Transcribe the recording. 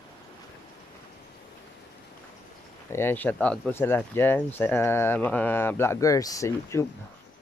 Ayan, shout out po sa lahat dyan, sa mga vloggers sa YouTube.